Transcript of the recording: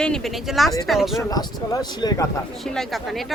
নেবেন। এই যে last collection, last colour সেলাই কাঁথা, সেলাই কাতান। এটা।